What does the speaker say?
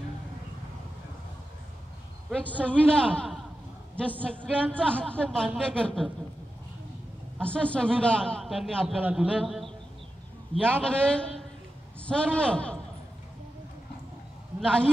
एक संविधान जे सगळ्यांचा हक्क मान्य करतं असं संविधान त्यांनी आपल्याला दिलं. यामध्ये सर्व नाही.